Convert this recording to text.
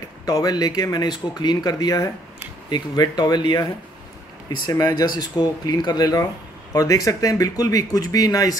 Towel लेके मैंने इसको क्लीन कर दिया है। एक वेट टॉवेल लिया है, इससे मैं जस्ट इसको क्लीन कर ले रहा हूँ और देख सकते हैं बिल्कुल भी कुछ भी ना।